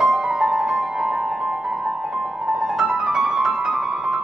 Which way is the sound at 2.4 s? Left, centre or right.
Centre.